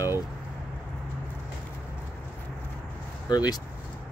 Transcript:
Or at least